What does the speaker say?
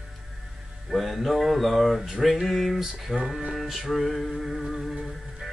When all our dreams come true.